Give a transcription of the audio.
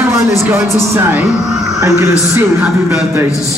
Everyone is going to say and going to sing happy birthday to.